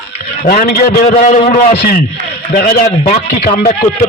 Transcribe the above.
Run গিয়ে বেড়ে দাঁড়ালো 79। দেখা যাক বাঘ কি কামব্যাক করতে।